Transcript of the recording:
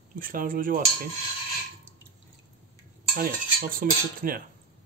Myślałem, że będzie łatwiej. A nie, no w sumie się tnie.